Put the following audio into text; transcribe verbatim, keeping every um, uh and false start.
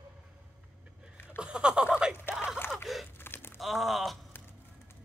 Oh my god! Oh.